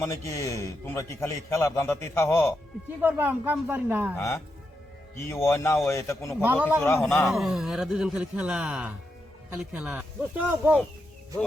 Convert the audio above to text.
মানে কি তোমরা কি খালি খেলার দান্দাতেই থাহ? কি করবাম, কাম পারি না। হ্যাঁ, কি হয় না হয় এটা কোনো খবর কিছু রাখো না। এরা দুজন খালি খেলা, খালি খেলা। দোস্ত বউ।